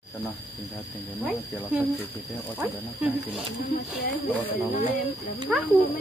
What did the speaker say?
Cho nó chúng ta tìm cái nó chỉ là cái gì cái ở trong đó nó cái gì mà ở trong nó.